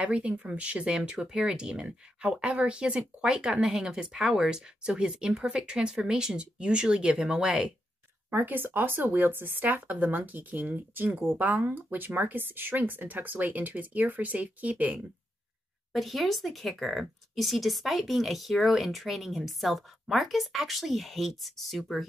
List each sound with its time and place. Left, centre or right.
0.0 s speech: centre
8.3 s speech: right
15.9 s speech: centre